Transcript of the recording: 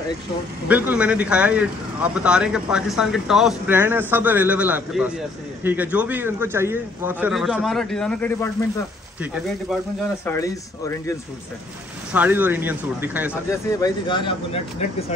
एक शॉर्ट। बिल्कुल मैंने दिखाया, ये आप बता रहे हैं कि पाकिस्तान के टॉप ब्रांड है, सब अवेलेबल है आपके पास। ठीक है, जो भी उनको चाहिए वो आपसे। जो हमारा डिजाइनर का डिपार्टमेंट था, ठीक है, डिपार्टमेंट जो है ना साड़ीज और इंडियन सूट्स है। साड़ीज और इंडियन सूट दिखाएं सर। जैसे भाई दिखा रहे हैं आपको नेट के।